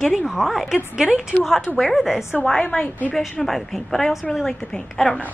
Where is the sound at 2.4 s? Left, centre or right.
Centre.